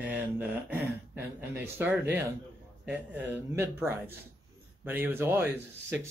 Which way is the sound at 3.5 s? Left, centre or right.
Centre.